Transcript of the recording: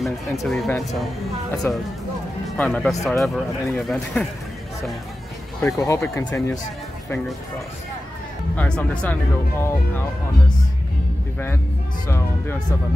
Minutes into the event, so that's probably my best start ever at any event. So pretty cool. Hope it continues. Fingers crossed. All right, so I'm deciding to go all out on this event. So I'm doing stuff I've